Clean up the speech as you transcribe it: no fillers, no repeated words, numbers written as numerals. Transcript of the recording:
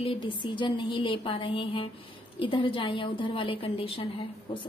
लिए डिसीजन नहीं ले पा रहे हैं, इधर जाएं या उधर वाले कंडीशन है, हो सकता।